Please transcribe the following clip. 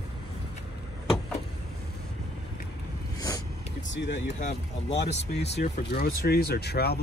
You can see that you have a lot of space here for groceries or travel.